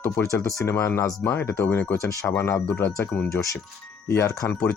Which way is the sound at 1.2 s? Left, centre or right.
Left.